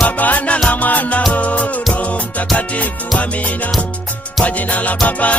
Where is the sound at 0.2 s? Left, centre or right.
Left.